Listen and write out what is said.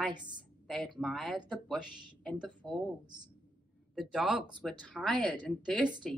Ice, they admired the bush and the falls. The dogs were tired and thirsty.